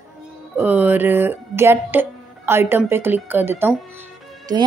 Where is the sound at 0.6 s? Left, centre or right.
Centre.